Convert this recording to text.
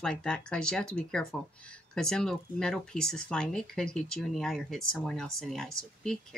Like that, because you have to be careful, because them little metal pieces flying, they could hit you in the eye or hit someone else in the eye, so be careful.